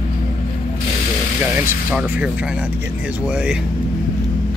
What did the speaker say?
We've got an MC photographer here. I'm trying not to get in his way.